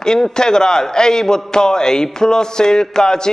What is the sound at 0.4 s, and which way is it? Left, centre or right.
A man's voice, centre.